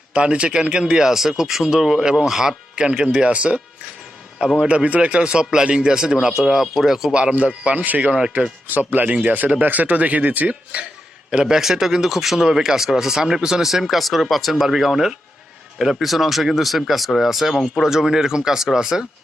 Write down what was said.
তার নিচে ক্যানক্যান দিয়ে আছে খুব সুন্দর এবং হার্ড ক্যানক্যান দিয়ে আছে। এবং এটা ভিতরে একটা সফট লাইনিং দিয়ে আছে, যেমন আপনারা পরে খুব আরামদায়ক পান, সেই কারণে একটা সফট লাইনিং দিয়ে আছে। এটা ব্যাক সাইডটাও দেখিয়ে দিচ্ছি। এটা ব্যাক সাইডটাও কিন্তু খুব সুন্দরভাবে কাজ করা আছে। সামনে পিছনে সেম কাজ করে পাচ্ছেন বারবি গাউনের। এটা পিছন অংশ কিন্তু সেম কাজ করে আছে এবং পুরো জমিনে এরকম কাজ করা আছে।